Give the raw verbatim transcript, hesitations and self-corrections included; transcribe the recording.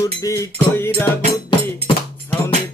বুদ্ধি কইরা বুদ্ধি। ছাউনি।